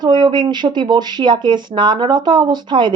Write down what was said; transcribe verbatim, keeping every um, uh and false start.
ত্রয়োবিংশতি বর্ষীয়াকে স্নানরত অবস্থায়।